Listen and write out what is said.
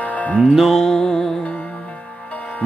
Non.